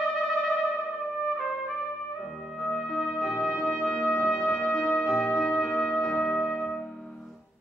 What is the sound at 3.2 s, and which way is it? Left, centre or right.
Music, centre.